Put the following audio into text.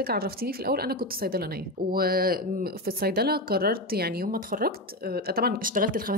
عرفتيني في الأول، أنا كنت صيدلانيه، وفي الصيدله قررت يعني يوم ما اتخرجت، طبعا اشتغلت ال5.